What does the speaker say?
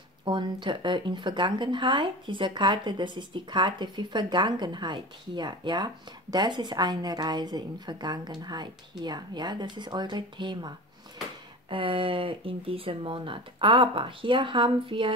Und in Vergangenheit, diese Karte, das ist die Karte für Vergangenheit hier, ja. Das ist eine Reise in Vergangenheit hier, ja. Das ist euer Thema in diesem Monat. Aber hier haben wir